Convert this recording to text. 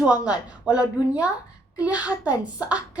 Perjuangan walau dunia kelihatan seakan.